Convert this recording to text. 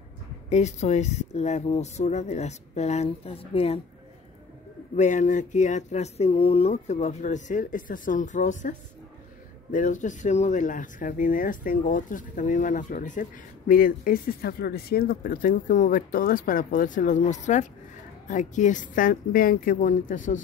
Esto es la hermosura de las plantas, vean. Vean, aquí atrás tengo uno que va a florecer. Estas son rosas. Del otro extremo de las jardineras tengo otros que también van a florecer. Miren, este está floreciendo, pero tengo que mover todas para podérselos mostrar. Aquí están, vean qué bonitas son.